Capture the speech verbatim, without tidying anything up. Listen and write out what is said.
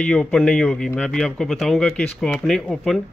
ये ओपन नहीं होगी। मैं अभी आपको बताऊंगा कि इसको आपने ओपन।